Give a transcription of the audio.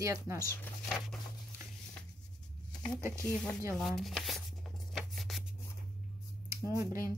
Дед наш. Вот такие вот дела. Ой, блин.